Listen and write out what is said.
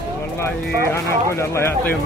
والله أنا أقول الله يعطيهم.